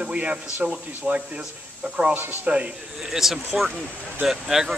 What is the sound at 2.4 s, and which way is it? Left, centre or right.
Speech, right.